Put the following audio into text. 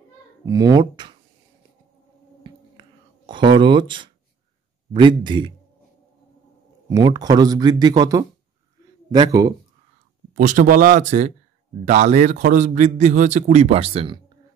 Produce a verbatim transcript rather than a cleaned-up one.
মোট খরচ বৃদ্ধি, মোট খরচ বৃদ্ধি কত? দেখো, প্রশ্নে বলা আছে ডালের খরচ বৃদ্ধি হয়েছে কুড়ি পার্সেন্ট।